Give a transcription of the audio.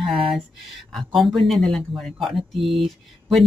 Komponen dalam kemahiran kognitif,